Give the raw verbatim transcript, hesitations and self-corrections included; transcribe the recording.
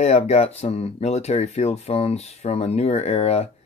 I've got some military field phones from a newer era.